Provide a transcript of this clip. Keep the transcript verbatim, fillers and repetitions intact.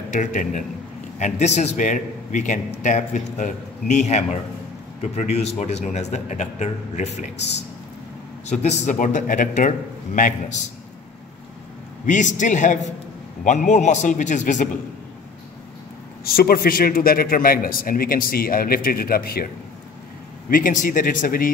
Adductor tendon, and this is where we can tap with a knee hammer to produce what is known as the adductor reflex. So this is about the adductor magnus. We still have one more muscle which is visible, superficial to the adductor magnus, and we can see, I have lifted it up here. We can see that it's a very